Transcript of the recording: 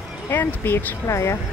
And beach playa.